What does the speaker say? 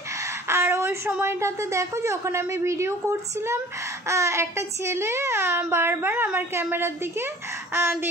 আর ওই সময়টাতে দেখো যখন আমি ভিডিও করছিলাম, একটা ছেলে বারবার আমার ক্যামেরার দিকে।